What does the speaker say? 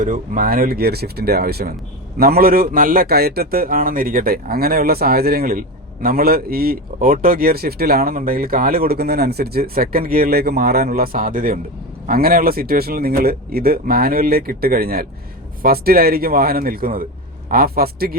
ഒരു manual gear ഷിഫ്റ്റിന്റെ ആവശ്യമെന്ന്. നമ്മളൊരു നല്ല കയറ്റത്ത് ആണെന്നിരിക്കട്ടെ, അങ്ങനെയുള്ള സാഹചര്യങ്ങളിൽ നമ്മൾ ഈ ഓട്ടോ ഗിയർ ഷിഫ്റ്റിലാണെന്നുണ്ടെങ്കിൽ കാല് കൊടുക്കുന്നതിനനുസരിച്ച് സെക്കൻഡ് ഗിയറിലേക്ക് മാറാനുള്ള സാധ്യതയുണ്ട്. അങ്ങനെയുള്ള സിറ്റുവേഷനിൽ നിങ്ങൾ ഇത് മാനുവലിലേക്ക് ഇട്ട് കഴിഞ്ഞാൽ ഫസ്റ്റിലായിരിക്കും വാഹനം നിൽക്കുന്നത്. ആ ഫസ്റ്റ്